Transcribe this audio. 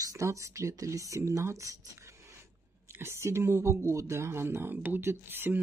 16 лет или 17. С 7-го года она будет 17.